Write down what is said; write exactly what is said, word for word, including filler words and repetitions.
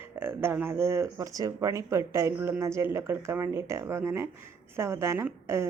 ഇതാണ്. അത് കുറച്ച് പണി പെട്ട് അതിന്റെ ഉള്ളിൽ നിന്ന് ആ ജെല്ലൊക്കെ എടുക്കാൻ വേണ്ടിയിട്ട്. അപ്പോൾ അങ്ങനെ സാവധാനം.